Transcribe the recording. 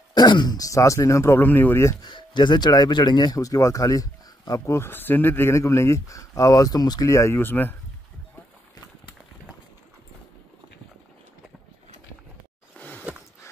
सांस लेने में प्रॉब्लम नहीं हो रही है। जैसे चढ़ाई पे चढ़ेंगे उसके बाद खाली आपको सीनरी देखने को मिलेंगी, आवाज़ तो मुश्किल ही आएगी उसमें।